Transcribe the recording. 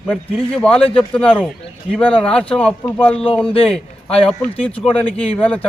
మరి తిరిగి వాళ్ళే చెప్తున్నారు, ఈవేళ రాష్ట్రం అప్పుల పాలలో ఉంది, ఆ అప్పులు తీర్చుకోవడానికి ఈవేళ.